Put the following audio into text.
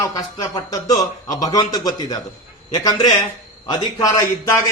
ನಾವು ಕಷ್ಟಪಟ್ಟದ್ದು ಆ ಭಗವಂತ ಗೊತ್ತಿದೆ ಅದು. ಯಾಕಂದ್ರೆ ಅಧಿಕಾರ ಇದ್ದಾಗ.